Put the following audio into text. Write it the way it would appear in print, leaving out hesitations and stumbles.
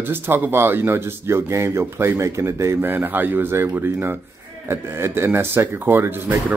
Just talk about, you know, just your game, your playmaking today, man, and how you was able to, you know, in that second quarter, just make it a